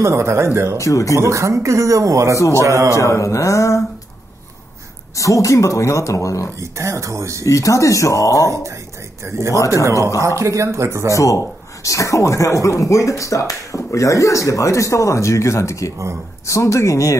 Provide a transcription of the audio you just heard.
馬の方が高いんだよ。この感覚がもう笑っちゃう。そう、笑っちゃうよね。送金馬とかいなかったのかな。いたよ、当時。いたでしょ。いたいたいた。おばあちゃんとか。あ、キラキラとか言ってさ。そう。しかもね、俺思い出した。俺、八木橋でバイトしたことあるの、19歳の時。その時に、